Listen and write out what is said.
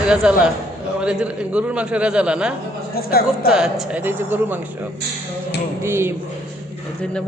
রেজালা, গরুর মাংস রেজালা না কোপ্তা? আচ্ছা, এটা হচ্ছে গরুর মাংস, ডিম, ধন্যবাদ।